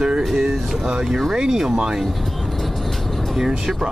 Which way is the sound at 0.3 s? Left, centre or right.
Centre.